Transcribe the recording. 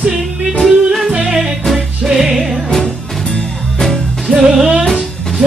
Send me to the electric chair. Judge.